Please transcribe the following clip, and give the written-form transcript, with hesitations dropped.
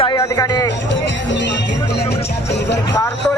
या ठिकाणी. सारसोळे.